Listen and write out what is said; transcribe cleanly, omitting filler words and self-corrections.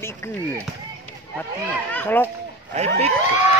Mati. Colok. Ayo pik.